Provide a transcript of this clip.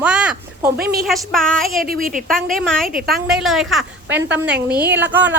ว่าผมไม่มี crash bar XADV ติดตั้งได้ไหมติดตั้งได้เลยค่ะ เป็นตำแหน่งนี้แล้วก็